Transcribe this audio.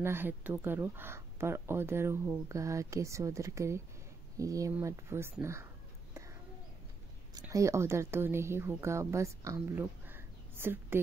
है तो करो, पर ऑर्डर होगा, कैसे ऑर्डर करें ये मत पूछना। ये ऑर्डर तो नहीं होगा, बस आप लोग सिर्फ।